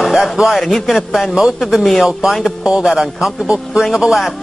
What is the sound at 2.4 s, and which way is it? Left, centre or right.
Speech, centre.